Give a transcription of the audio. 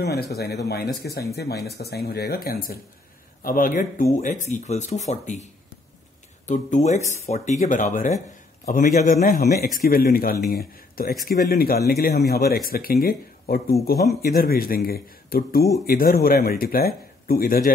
Minus का sign है, तो माइनस के साइन से माइनस का साइन हो जाएगा कैंसिल। अब आ गया 2x equals to 40, तो 2x 40 के बराबर है। अब हमें क्या करना है, हमें x की वैल्यू निकालनी है। तो x की वैल्यू निकालने के लिए हम यहाँ पर x रखेंगे और 2 को हम इधर भेज देंगे। तो 2 इधर हो रहा है मल्टीप्लाई, 2 इधर जाएगा।